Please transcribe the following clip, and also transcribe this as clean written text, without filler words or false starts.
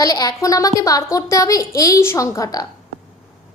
তাহলে এখন আমাকে বার করতে হবে এই সংখ্যাটা।